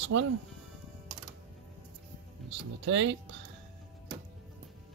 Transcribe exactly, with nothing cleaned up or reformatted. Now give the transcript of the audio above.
One. Loosen the tape.